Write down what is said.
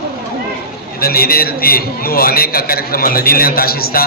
ಇದನ್ನು ಇದೇ ರೀತಿ ಇನ್ನೂ ಅನೇಕ ಕಾರ್ಯಕ್ರಮ ನಡೀಲಿ ಅಂತ ಆಶಿಸ್ತಾ.